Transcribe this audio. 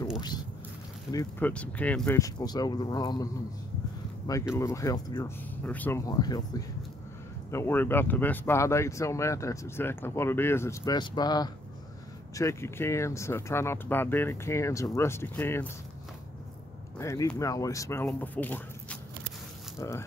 Source. And you can put some canned vegetables over the ramen and make it a little healthier, or somewhat healthy. Don't worry about the best buy dates on that. That's exactly what it is. It's best buy. Check your cans. Try not to buy dented cans or rusty cans. And you can always smell them before.